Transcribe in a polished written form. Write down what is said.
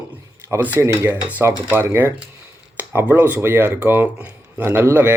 அவசியம் நீங்கள் சாப்பிட்டு பாருங்கள், அவ்வளோ சுவையாக இருக்கும். நான் நல்லா.